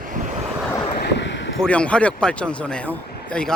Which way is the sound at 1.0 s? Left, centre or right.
Left.